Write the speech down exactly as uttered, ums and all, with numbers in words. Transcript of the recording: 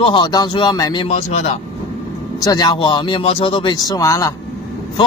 说好当初要买面包车的，这家伙面包车都被吃完了。